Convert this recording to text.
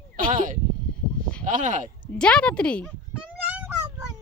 আয় আয়। যা তাড়াতাড়ি।